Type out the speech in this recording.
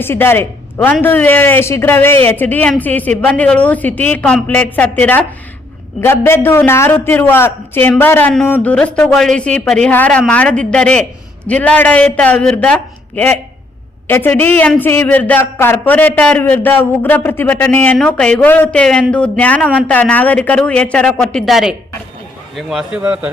ತಿಳಿಸಿದ್ದಾರೆ. ಒಂದು ವೇಳೆ ಶೀಘ್ರವೇ ಎಚ್ಡಿಎಂಸಿ ಸಿಬ್ಬಂದಿಗಳು ಸಿಟಿ ಕಾಂಪ್ಲೆಕ್ಸ್ ಹತ್ತಿರ ಗಬ್ಬೆದ್ದು ನಾರುತ್ತಿರುವ ಚೇಂಬರ್ ಅನ್ನು ದುರಸ್ತುಗೊಳಿಸಿ ಪರಿಹಾರ ಮಾಡದಿದ್ದರೆ ಜಿಲ್ಲಾಡಳಿತ ವಿರುದ್ಧ, ಎಚ್ಡಿಎಂಸಿ ವಿರುದ್ಧ, ಕಾರ್ಪೊರೇಟರ್ ವಿರುದ್ಧ ಉಗ್ರ ಪ್ರತಿಭಟನೆಯನ್ನು ಕೈಗೊಳ್ಳುತ್ತೇವೆಂದು ಜ್ಞಾನವಂತ ನಾಗರಿಕರು ಎಚ್ಚರ ಕೊಟ್ಟಿದ್ದಾರೆ. ಹಿಂಗೆ ವಾಸನೆ ಬರತ್ತೆ.